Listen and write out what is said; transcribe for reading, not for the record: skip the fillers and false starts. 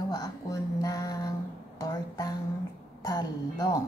Gawa ako ng tortang talong.